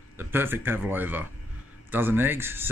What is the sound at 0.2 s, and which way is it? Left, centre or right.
Speech, centre.